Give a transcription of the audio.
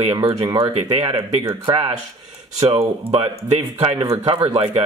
Emerging market. They had a bigger crash, so, but they've kind of recovered like